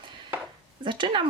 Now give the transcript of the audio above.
Zaczynam.